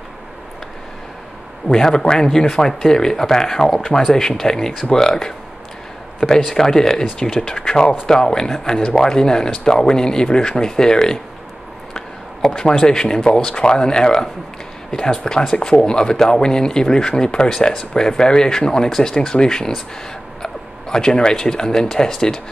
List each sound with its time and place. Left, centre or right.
1.7 s speech: centre
6.5 s speech: centre
12.4 s speech: centre